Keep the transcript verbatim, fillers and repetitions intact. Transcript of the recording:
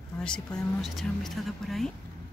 A ver si podemos echar un vistazo por ahí.